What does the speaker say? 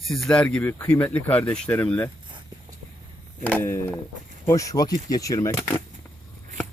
Sizler gibi kıymetli kardeşlerimle hoş vakit geçirmek.